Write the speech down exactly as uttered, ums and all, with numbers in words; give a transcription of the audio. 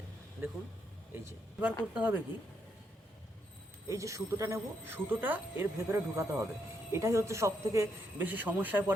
দেখুন, এই যে এবার করতে হবে কি, এই যে সুতোটা নেব, সুতোটা এর ভেতরে ঢোকাতে হবে। এটাই হচ্ছে সব থেকে বেশি সমস্যায় পড়ে।